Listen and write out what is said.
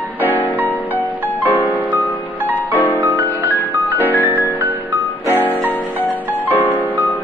(no speech)